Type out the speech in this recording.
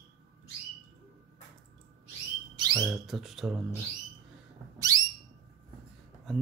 Hayatta tutar onda.